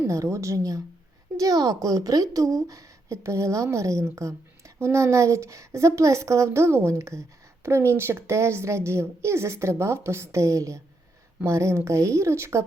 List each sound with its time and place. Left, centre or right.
0.1 s a woman's voice: right